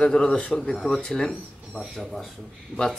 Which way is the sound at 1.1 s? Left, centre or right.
Centre.